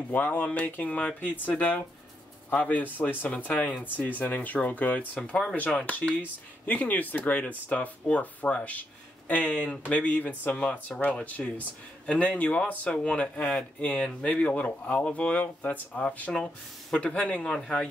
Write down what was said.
While I'm making my pizza dough, obviously some Italian seasoning's real good, some Parmesan cheese. You can use the grated stuff or fresh, and maybe even some mozzarella cheese. And then you also want to add in maybe a little olive oil. That's optional, but depending on how